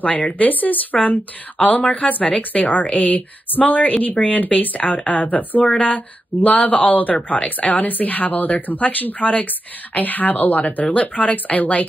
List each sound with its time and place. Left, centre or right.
0.0 s speech: left